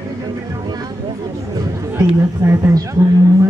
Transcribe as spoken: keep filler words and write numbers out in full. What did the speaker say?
Fehlerfrei bei Sprung Nummer.